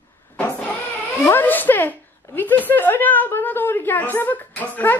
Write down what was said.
Bas. Var işte. Vitesi öne al, bana doğru gel Bas, çabuk. Bas. Kaç.